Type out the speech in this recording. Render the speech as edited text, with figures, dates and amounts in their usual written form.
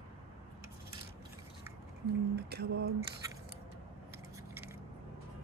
The Kellogg's.